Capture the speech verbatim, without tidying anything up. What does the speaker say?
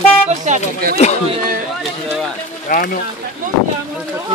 Ascoltate, Piano.